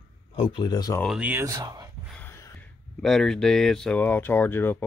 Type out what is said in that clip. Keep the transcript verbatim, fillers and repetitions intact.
Hopefully that's all it is. Battery's dead, so I'll charge it up.